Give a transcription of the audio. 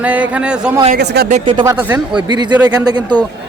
মানে এখানে জমা হয়ে গেছে, দেখতে তো পারতেছেন। ওই ব্রিজের ওইখান থেকে কিন্তু।